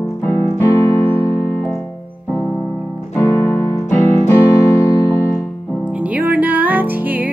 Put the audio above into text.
And you're not here.